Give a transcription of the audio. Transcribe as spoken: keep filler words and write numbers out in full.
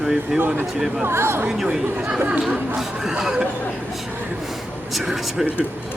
저희 배우 안에 지뢰밭 성윤이 형이 계셔가지고 자꾸 저희를.